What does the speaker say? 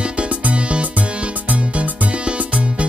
(no speech)